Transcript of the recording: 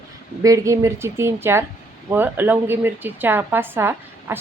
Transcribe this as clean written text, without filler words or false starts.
बेडगी मिरची 3-4 व लवंगी मिरची 4, 5-6.